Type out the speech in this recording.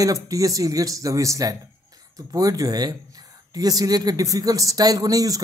Of T.S. Eliot's The Waste Land. तो poet जो है T.S. Eliot के डिफिकल्ट स्टाइल को नहीं यूज।